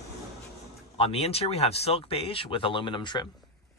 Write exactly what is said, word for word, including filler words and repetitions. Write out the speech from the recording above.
On the interior, we have silk beige with aluminum trim.